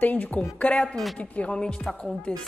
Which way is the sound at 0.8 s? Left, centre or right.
Centre.